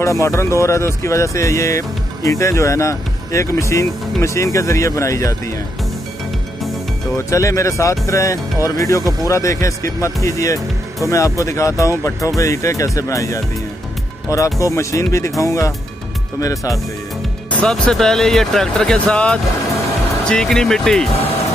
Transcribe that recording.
थोड़ा मॉडर्न दौर है तो उसकी वजह से ये ईंटें जो है ना एक मशीन के ज़रिए बनाई जाती हैं। तो चलें मेरे साथ रहें और वीडियो को पूरा देखें, स्किप मत कीजिए। तो मैं आपको दिखाता हूँ भट्ठों पे ईंटें कैसे बनाई जाती हैं और आपको मशीन भी दिखाऊंगा, तो मेरे साथ रहिए। सबसे पहले ये ट्रैक्टर के साथ चीकनी मिट्टी।